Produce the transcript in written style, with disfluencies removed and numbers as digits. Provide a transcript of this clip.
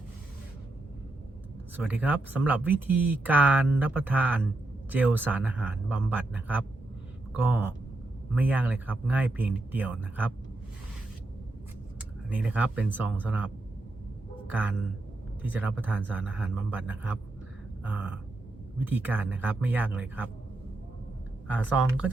สวัสดีครับสำหรับวิธีการรับประทานเจลสารอาหารบำบัดนะครับ ก็ ไม่ยากเลยครับ ง่ายเพียงนิดเดียวนะครับ อันนี้นะครับเป็นซองสำหรับ การที่จะรับประทานสารอาหารบำบัดนะครับ วิธีการนะครับไม่ยากเลยครับ ซองก็